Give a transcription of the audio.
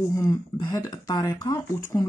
بهذه الطريقة وتكون.